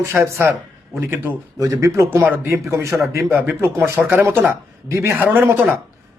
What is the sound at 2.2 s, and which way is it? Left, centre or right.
Speech, right.